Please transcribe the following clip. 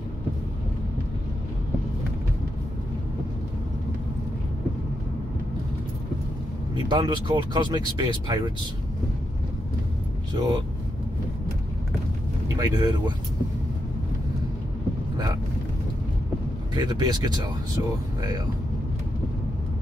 My band was called Cosmic Space Pirates. So you might have heard of her. Now, I play the bass guitar, so there you are.